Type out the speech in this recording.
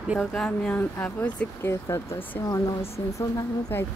더 가면 아버지께서 또 심어 놓으신 소나무가.